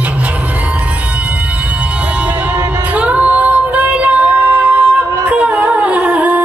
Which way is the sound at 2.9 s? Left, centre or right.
Right.